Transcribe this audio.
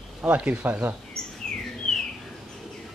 Olha lá o que ele faz, ó.